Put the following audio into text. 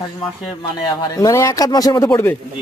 মাসে মানে এভারেজ। মানে এক আধ মাসের মধ্যে পড়বে।